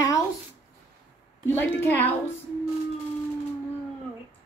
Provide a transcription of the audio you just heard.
Cows? You like the cows?